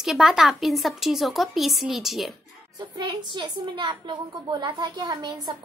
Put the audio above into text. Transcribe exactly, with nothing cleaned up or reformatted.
इसके बाद आप इन सब चीज़ों को पीस लीजिए। सो फ्रेंड्स, जैसे मैंने आप लोगों को बोला था कि हमें इन सब।